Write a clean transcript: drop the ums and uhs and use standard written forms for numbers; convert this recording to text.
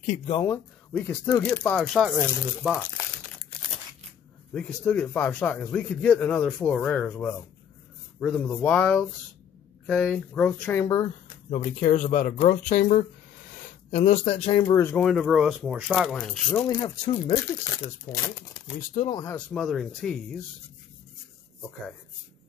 Keep going. We can still get 5 Shocklands in this box. We can still get 5 Shocklands. We could get another 4 rare as well. Rhythm of the Wilds. Okay. Growth Chamber. Nobody cares about a Growth Chamber unless that chamber is going to grow us more Shocklands. We only have 2 mythics at this point. We still don't have Smothering Tease. Okay.